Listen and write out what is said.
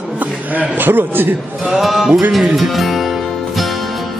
바로 왔지. 500mm.